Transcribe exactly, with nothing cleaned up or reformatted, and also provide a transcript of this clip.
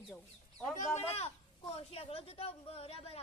જવું. આમ ગામમાં કોશી આગળ તો બરાબર.